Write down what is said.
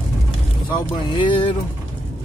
Usar o banheiro.